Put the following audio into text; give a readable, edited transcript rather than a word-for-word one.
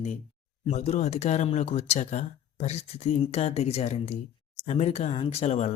Maduro అధికారంలోకి వచ్చాక పరిస్థితి ఇంకా దిగజారింది. అమెరికా ఆంక్షల వల్ల.